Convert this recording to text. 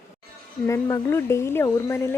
ನನ್ನ ಮಗಳು ಡೈಲಿ ಅವ್ರ ಮನೇಲೇ.